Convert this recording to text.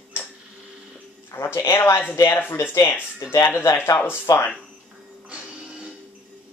I want to analyze the data from this dance, the data that I thought was fun.